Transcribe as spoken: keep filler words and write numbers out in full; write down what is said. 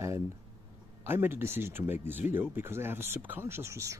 And I made a decision to make this video because I have a subconscious